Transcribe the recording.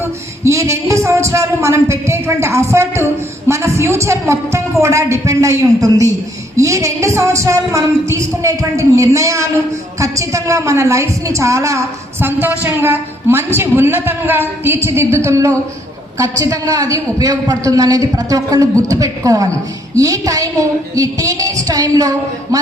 ఈ 2 సంవత్సరాలు మనం పెట్టేటువంటి ఎఫర్ట్ మన ఫ్యూచర్ మొత్తం కూడా డిపెండ్ అయి ఉంటుంది. ఈ 2 సంవత్సరాలు మనం తీసుకునేటువంటి నిర్ణయాలు ఖచ్చితంగా మన లైఫ్ని చాలా సంతోషంగా, మంచి ఉన్నతంగా తీర్చిదిద్దుతంలో ఖచ్చితంగా అది ఉపయోగపడుతుంది అనేది ప్రతి ఒక్కళ్ళు గుర్తుపెట్టుకోవాలి. ఈ టైము, ఈ టీనేజ్ టైంలో.